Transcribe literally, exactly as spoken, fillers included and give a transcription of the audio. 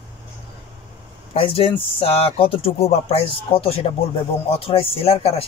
Price range কতটুকু বা price কত সেটা বলবো এবং অথরাইজ সেলার কারা।